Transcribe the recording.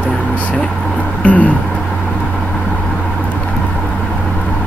हैं हम इसे।